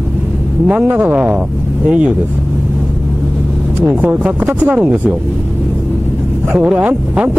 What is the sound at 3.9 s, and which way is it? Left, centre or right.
Speech, right.